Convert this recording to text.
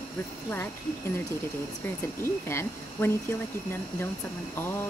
reflect in their day-to-day experience. And even when you feel like you've known someone all